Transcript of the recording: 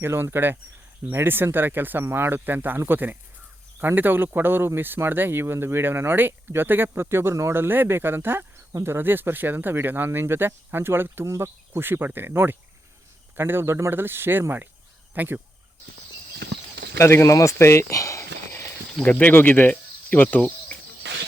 ಎಲ್ಲೋ ಒಂದು ಕಡೆ ಮೆಡಿಸಿನ್ ಥರ ಕೆಲಸ ಮಾಡುತ್ತೆ ಅಂತ ಅನ್ಕೋತೀನಿ. ಖಂಡಿತವಾಗ್ಲೂ ಕೊಡವರು ಮಿಸ್ ಮಾಡದೆ ಈ ಒಂದು ವೀಡಿಯೋನ ನೋಡಿ. ಜೊತೆಗೆ ಪ್ರತಿಯೊಬ್ಬರು ನೋಡಲೇಬೇಕಾದಂಥ ಒಂದು ಹೃದಯ ಸ್ಪರ್ಶಿಯಾದಂಥ ವೀಡಿಯೋ ನಾನು ನಿಮ್ಮ ಜೊತೆ ಹಂಚ್ಕೊಳ್ಳೋಕೆ ತುಂಬ ಖುಷಿ ಪಡ್ತೀನಿ. ನೋಡಿ, ಖಂಡಿತವಾಗ್ಲೂ ದೊಡ್ಡ ಮಟ್ಟದಲ್ಲಿ ಶೇರ್ ಮಾಡಿ. Thank you. ಎಲ್ಲರಿಗೂ ನಮಸ್ತೆ. ಗದ್ದೆಗೆ ಹೋಗಿದೆ ಇವತ್ತು.